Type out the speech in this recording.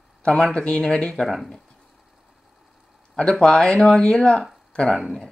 තමන්ට තියෙන වැඩේ කරන්නේ. අද පායනවා කියලා කරන්නේ.